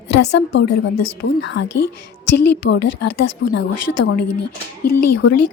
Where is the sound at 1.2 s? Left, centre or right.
Left.